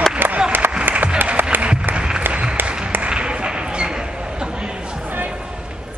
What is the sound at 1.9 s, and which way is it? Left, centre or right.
Applause, right.